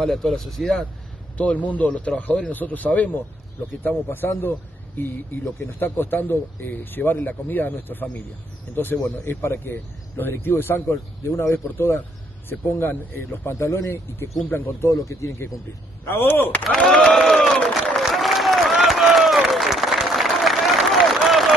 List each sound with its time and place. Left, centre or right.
0.0 s speech: centre
1.4 s speech: left
4.4 s speech: left
9.0 s a man's voice: left
16.6 s a sound: centre
18.0 s applause: centre